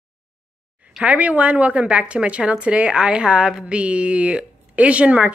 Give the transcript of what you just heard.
Hi everyone, welcome back to my channel. Today I have the Asian market.